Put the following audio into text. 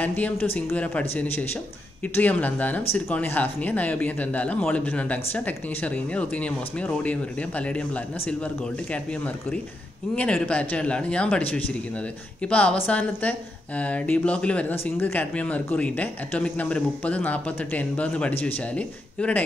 Scandium to zinc വരെ പഠിച്ചതിന് ശേഷം yttrium lanthanum, zirconium hafnium, niobium tantalum, molybdenum tungsten, technetium rhenium, ruthenium osmium, rhodium iridium, palladium platinum, silver gold, cadmium mercury, ഇങ്ങനെ ഒരു പാറ്റേണിലാണ് ഞാൻ പഠിച്ചു വെച്ചിരിക്കുന്നത്. ഇപ്പോൾ അവസാനത്തെ ഡി ബ്ലോക്കിൽ വരുന്ന സിങ്ക്, കാഡ്മിയം, മെർക്കുറീന്റെ അറ്റോമിക് നമ്പർ 30, 48, 80 എന്ന് പഠിച്ചു വെച്ചാൽ ഇവരുടെ